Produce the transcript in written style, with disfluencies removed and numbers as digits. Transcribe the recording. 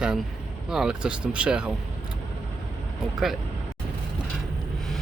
Ten. No ale ktoś z tym przyjechał. Okej.